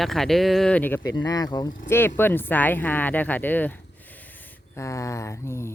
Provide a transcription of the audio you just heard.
ค่ะเด้อนี่ก็เป็นหน้าของเจ้เปิ้ลสายหาเด้อค่ะเด้อ ค่ะนี่